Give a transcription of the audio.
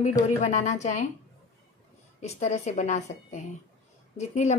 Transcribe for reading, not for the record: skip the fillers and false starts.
डोरी बनाना चाहें इस तरह से बना सकते हैं। जितनी लंबी।